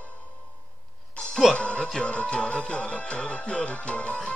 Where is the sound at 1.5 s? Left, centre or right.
Left.